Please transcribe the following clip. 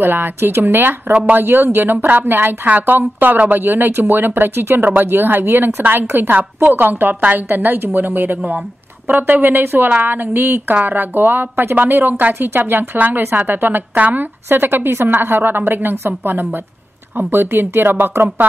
ឡាជាជំនះរបស់យើងយើងនឹងប្រាប់អ្នកឯងថាកងទ័ពរបស់យើងនៅជាមួយនឹងប្រជាជនរបស់យើងហើយវានឹងស្ដែងឃើញថាពួកកងទ័ពតែងតែនៅជាមួយនឹងមេដឹកនាំ។ ប្រទេសវេណេស៊ុយអេឡានិងនីការ៉ាហ្គាបច្ចុប្បន្ននេះរងការឈឺចាប់យ៉ាងខ្លាំងដោយសារតែទណ្ឌកម្មសេដ្ឋកិច្ចពីសំណាក់សហរដ្ឋអាមេរិកនិងសម្ព័ន្ធមិត្ត។ អំពើទាមទាររបស់ក្រុម